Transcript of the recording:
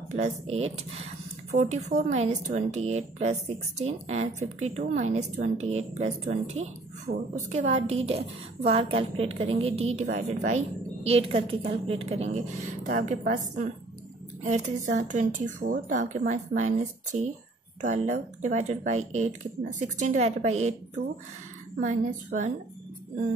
Plus 8, 44 minus 28 plus 16 and 52 minus 28 plus 24। उसके बाद D बार calculate करेंगे, D divided by 8 करके कैलकुलेट करेंगे। तो आपके पास 8 3 24, तो आपके पास -3 12 divided by 8 कितना, 16 divided by 8 2 minus 1।